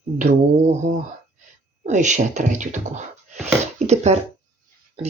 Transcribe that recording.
Другу, ну і ще третю таку. І тепер.